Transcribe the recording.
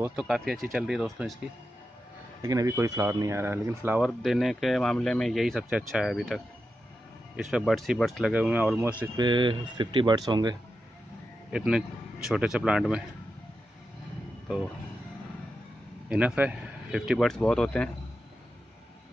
Growth तो काफ़ी अच्छी चल रही है दोस्तों इसकी, लेकिन अभी कोई फ्लावर नहीं आ रहा है। लेकिन फ्लावर देने के मामले में यही सबसे अच्छा है अभी तक। इस पर बड्स ही बड्स लगे हुए हैं, ऑलमोस्ट इस पर 50 बड्स होंगे इतने छोटे से प्लांट में, तो इनफ है, 50 बड्स बहुत होते हैं।